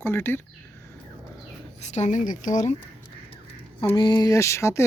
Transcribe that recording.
কোয়ালিটির স্ট্যান্ডিং দেখতে পারেন। আমি এর সাথে।